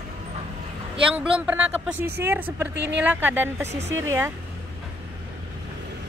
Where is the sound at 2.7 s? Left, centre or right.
Right.